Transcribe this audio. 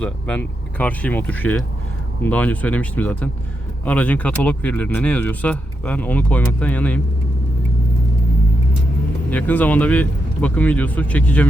Da ben karşıyım o tür şeye. Bunu daha önce söylemiştim zaten. Aracın katalog verilerinde ne yazıyorsa ben onu koymaktan yanayım. Yakın zamanda bir bakım videosu çekeceğim.